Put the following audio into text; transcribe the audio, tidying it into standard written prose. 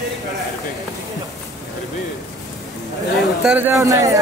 अरे उतर जाओ ना यार।